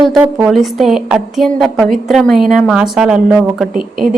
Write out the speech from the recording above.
పోలిస్తే అత్యంత పవిత్రమైన మాసాలలో ఒకటి. ఇది.